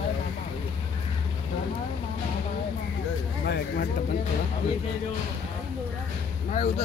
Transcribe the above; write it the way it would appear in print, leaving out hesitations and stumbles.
भाई एक मिनट बंद थोड़ा। भाई उधर।